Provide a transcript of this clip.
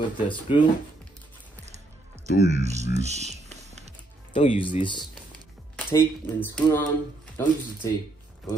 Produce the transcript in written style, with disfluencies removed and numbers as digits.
With the screw. Don't use this. Don't use this. Tape and screw on. Don't use the tape.